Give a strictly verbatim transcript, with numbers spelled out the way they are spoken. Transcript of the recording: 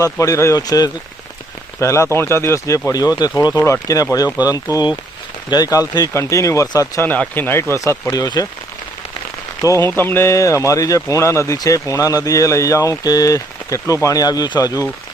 વરસાદ પડી રહ્યો છે. પહેલાં ત્રણ ચાર દિવસ જે પડ્યો તે થોડો થોડો અટકીને પડ્યો, પરંતુ ગઈકાલથી કન્ટિન્યુ વરસાદ છે અને આખી નાઇટ વરસાદ પડ્યો છે. તો હું તમને અમારી જે પૂર્ણા નદી છે, પૂર્ણા નદીએ લઈ જાઉં કે કેટલું પાણી આવ્યું છે હજુ.